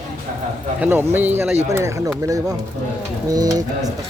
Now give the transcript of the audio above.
ขนมมีอะไรอยู่ปะเนี่ยขนมมีอะไรอยู่ป่ะ มี